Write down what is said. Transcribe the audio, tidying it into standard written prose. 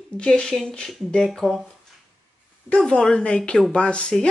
10 deko dowolnej kiełbasy. Ja